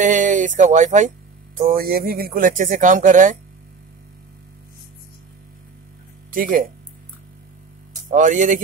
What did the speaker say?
है इसका वाईफाई, तो ये भी बिल्कुल अच्छे से काम कर रहा है, ठीक है। और ये देखिए।